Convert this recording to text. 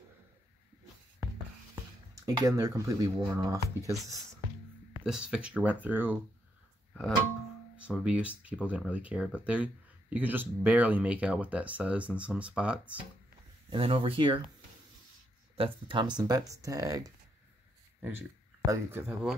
Again, they're completely worn off because this fixture went through some abuse. People didn't really care, but you can just barely make out what that says in some spots. And then over here, that's the Thomas and Betts tag. There's your, you can have a look.